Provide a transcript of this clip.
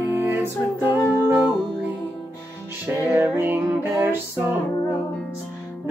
Lives with the lowly, sharing their sorrows.